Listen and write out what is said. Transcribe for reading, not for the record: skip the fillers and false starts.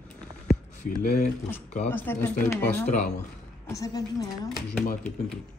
Filet uscat, asta e Asta e pentru mine, nu? Pastramă. Asta e pentru mine, nu? Jumate pentru.